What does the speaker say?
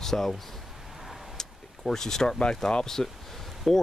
So, of course, you start back the opposite order.